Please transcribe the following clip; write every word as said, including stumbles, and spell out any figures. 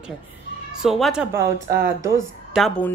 Okay. So what about uh, those double?